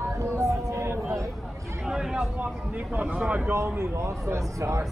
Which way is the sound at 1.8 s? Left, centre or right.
Centre.